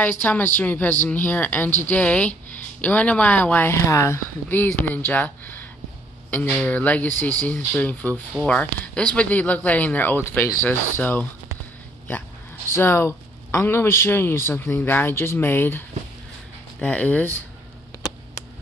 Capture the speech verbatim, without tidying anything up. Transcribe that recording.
Guys, Thomas Jimmy President here, and today you wonder why I have these ninja in their Legacy Season three through four. This is what they look like in their old faces, so yeah. So I'm gonna be showing you something that I just made that is.